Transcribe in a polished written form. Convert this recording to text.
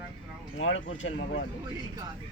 మామూలు కూర్చొని మగవాళ్ళు.